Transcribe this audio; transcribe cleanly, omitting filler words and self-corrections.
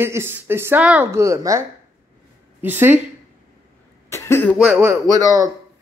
It sound good, man. You see? What?